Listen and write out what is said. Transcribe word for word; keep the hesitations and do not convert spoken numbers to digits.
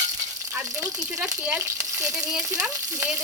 আর দেবো কিছুটা পেঁয়াজ কেটে নিয়েছিলাম, দিয়ে।